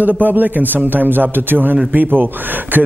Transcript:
The public, and sometimes up to 200 people could.